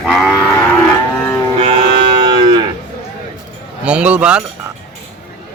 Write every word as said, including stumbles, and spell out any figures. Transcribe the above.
মঙ্গলবার।